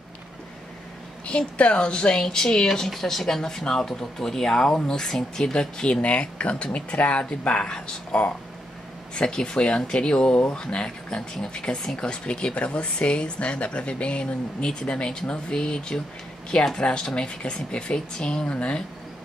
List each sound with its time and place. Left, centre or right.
1.2 s speech: left
5.9 s speech: left
7.6 s speech: left